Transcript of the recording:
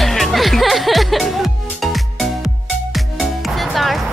This is our